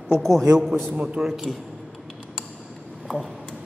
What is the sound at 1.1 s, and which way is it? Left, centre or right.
Speech, centre.